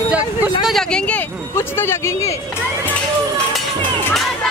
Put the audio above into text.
कुछ तो जगेंगे, कुछ तो जगेंगे।